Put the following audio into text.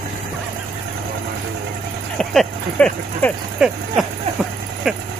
เรามาดู